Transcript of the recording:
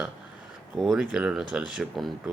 కోరికలను తలుచుకుంటూ.